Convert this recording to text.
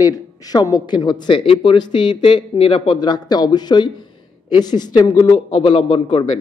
সম্মুখীন হচ্ছে। এই পরিস্থিতিতে নিরাপদ রাখতে অবশ্যই এই সিস্টেমগুলো অবলম্বন করবেন।